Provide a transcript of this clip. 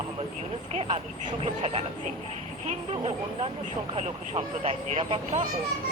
মোহাম্মদ ইউনূসকে আমি শুভেচ্ছা জানাচ্ছি। হিন্দু ও অন্যান্য সংখ্যালঘু সম্প্রদায়ের নিরাপত্তা ও।